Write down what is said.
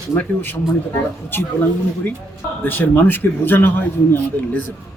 ওনাকেও সম্মানিত করা উচিত বলে আমি মনে করি। দেশের মানুষকে বোঝানো হয় যে উনি আমাদের লেজেন্ড।